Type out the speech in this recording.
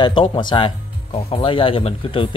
Dây tốt mà xài, còn không lấy dây thì mình cứ trừ.